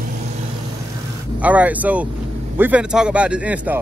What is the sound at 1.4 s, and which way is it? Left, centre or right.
Speech, centre.